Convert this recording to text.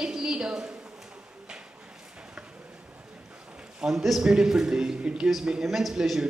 Leader. On this beautiful day, it gives me immense pleasure.